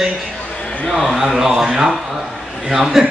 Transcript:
Think? No, not at all. I mean, I'm.